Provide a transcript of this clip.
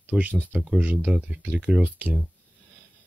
Точно с такой же датой в перекрестке.